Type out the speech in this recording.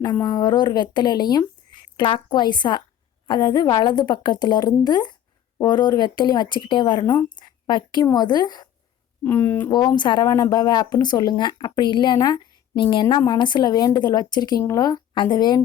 நம்ம ஒரு ஒரு வெத்தலையிலையும் கிளாக் வைஸாக, அதாவது வலது பக்கத்துலேருந்து ஒரு ஒரு வெத்தலையும் வச்சுக்கிட்டே வரணும். வைக்கும் போது ஓம் சரவண பவ அப்படின்னு சொல்லுங்கள். அப்படி இல்லைன்னா நீங்கள் என்ன மனசில் வேண்டுதல் வச்சுருக்கீங்களோ அந்த.